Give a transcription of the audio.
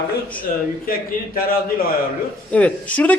Ayarlıyoruz. Yüksekliğini teraziyle ayarlıyoruz. Evet. Şuradaki